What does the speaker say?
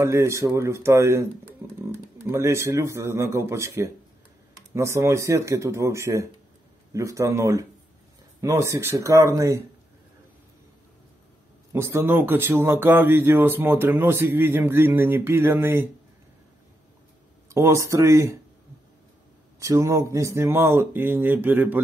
Малейшего люфта, малейший люфт это на колпачке. На самой сетке тут вообще люфта ноль. Носик шикарный. Установка челнока, видео смотрим. Носик видим длинный, не пиленный, острый. Челнок не снимал и не переполировал.